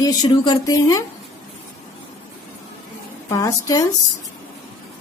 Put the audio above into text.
ये शुरू करते हैं। Past tense.